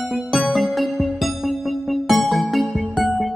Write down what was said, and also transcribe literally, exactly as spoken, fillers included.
(no speech)